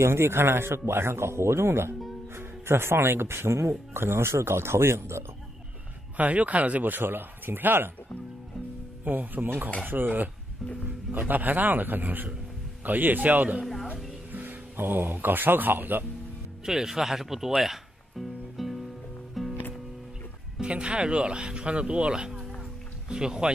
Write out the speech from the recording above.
营地看来是晚上搞活动的，这放了一个屏幕，可能是搞投影的。哎，又看到这部车了，挺漂亮的。哦，这门口是搞大排档的，可能是搞夜宵的。哦，搞烧烤的。这里车还是不多呀。天太热了，穿的多了，去换。